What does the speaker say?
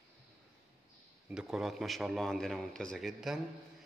ديكورات ما شاء الله عندنا ممتازة جدا.